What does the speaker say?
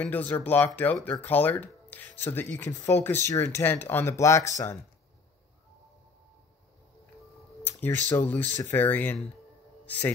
Windows are blocked out, they're colored, so that you can focus your intent on the black sun. You're so Luciferian,